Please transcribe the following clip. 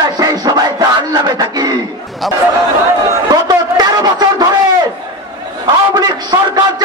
সেই সময় জাহান্নামে থাকি। গত 13 বছর ধরে আওয়ামী লীগ সরকার।